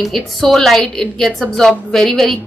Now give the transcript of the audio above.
It's so light, it gets absorbed very, very